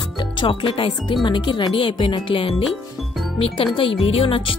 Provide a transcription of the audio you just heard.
Chocolate ice cream మనకి ready అయిపోయినట్లే అండి. మీకు కనుక ఈ వీడియో నచ్చితే